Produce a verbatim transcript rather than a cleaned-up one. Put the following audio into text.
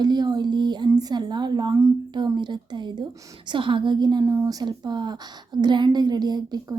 ಆಯ್ಲಿ ಆಯ್ಲಿ ಅನಿಸಲ್ಲ, long term ಇರುತ್ತೆ ಇದು. ಸೊ ಹಾಗಾಗಿ ನಾನು ಸ್ವಲ್ಪ ಗ್ರ್ಯಾಂಡಾಗಿ ರೆಡಿ ಆಗಬೇಕು.